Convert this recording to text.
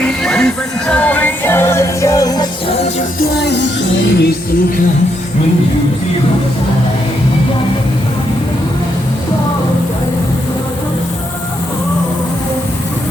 ปั่นจักรยานเธอจะใกล้หรือไกลไม่สำคัญมันอยู่ที่หัวใจ